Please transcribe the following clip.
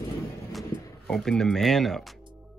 Open the man up.